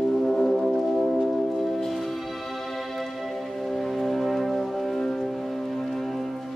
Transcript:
(no speech)